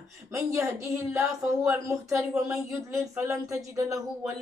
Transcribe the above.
من يهده الله فهو المهتدي ومن يضلل فلن تجد له.